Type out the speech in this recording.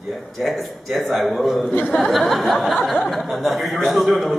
Yeah, yes, I would. You were still doing the